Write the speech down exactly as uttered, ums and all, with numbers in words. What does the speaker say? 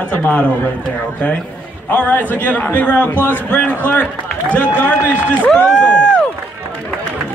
That's a motto right there, okay? All right, so give a big round of applause for Brandon Clark, the Garbage Disposal.